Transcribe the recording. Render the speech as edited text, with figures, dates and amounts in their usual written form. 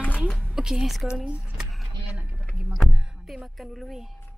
Okay, sekarang ni Nak kita pergi makan. Pergi makan dulu weh.